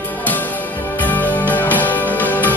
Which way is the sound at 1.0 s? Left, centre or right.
Left.